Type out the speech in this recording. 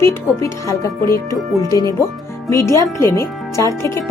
পিঠ ওপিঠ হালকা করে একটু উল্টে নেব। মিডিয়াম ফ্লেমে 4 থেকে